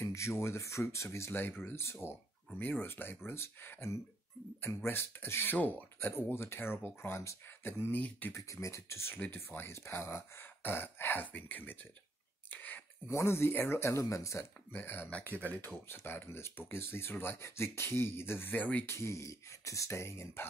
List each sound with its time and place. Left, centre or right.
0.0 s speech: left
8.4 s speech: left
9.1 s speech: left
12.4 s a sound: left
13.1 s speech: left
14.7 s speech: left
15.0 s speech: centre
15.6 s speech: left
18.9 s speech: left